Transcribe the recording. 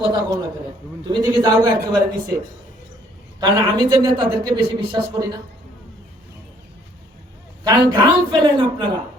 কথা কও না কেন? তুমি দিকে যাও একেবারে নিচে। কারণ আমি যে নেতাদেরকে বেশি বিশ্বাস করি না, কারণ ঘাম ফেলেন আপনারা।